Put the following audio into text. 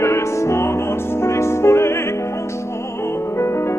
S'endort sous les soleils penchants.